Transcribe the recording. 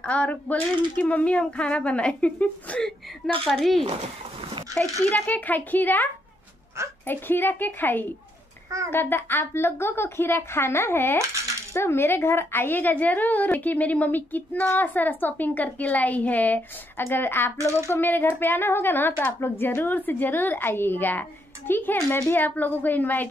और बोले कि मम्मी हम खाना बनाए ना परी। है खीरा के खाई, खीरा है, खीरा के खाई। कहता आप लोगों को खीरा खाना है तो मेरे घर आइएगा जरूर। देखिए मेरी मम्मी कितना सारा शॉपिंग करके लाई है। अगर आप लोगों को मेरे घर पे आना होगा ना तो आप लोग जरूर से जरूर आइएगा, ठीक है। मैं भी आप लोगों को इनवाइट।